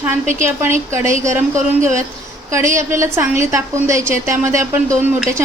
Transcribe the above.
छानपैकी आपण एक कढई गरम करून घेऊयात. कढई आपल्याला चांगली तापून द्यायची आहे. त्यामध्ये आपण 2 मोठे